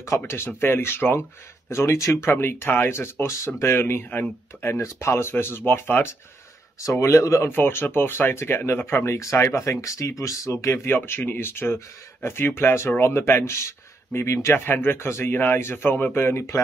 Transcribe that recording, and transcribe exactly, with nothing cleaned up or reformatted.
Competition fairly strong. There's only two Premier League ties. It's us and Burnley, and, and it's Palace versus Watford. So we're a little bit unfortunate both sides to get another Premier League side. But I think Steve Bruce will give the opportunities to a few players who are on the bench. Maybe Jeff Hendrick, because he, you know, he's a former Burnley player.